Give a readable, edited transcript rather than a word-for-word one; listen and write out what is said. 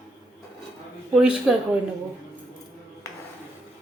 পরিষ্কার করে নেব।